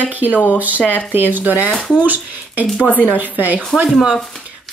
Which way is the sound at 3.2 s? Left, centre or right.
Right.